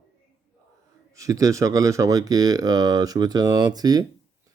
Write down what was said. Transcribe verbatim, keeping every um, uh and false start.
শীতের সকালে সবাইকে শুভেচ্ছা জানাচ্ছি।